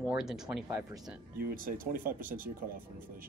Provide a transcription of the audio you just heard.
More than 25%. You would say 25% is your cutoff for inflation.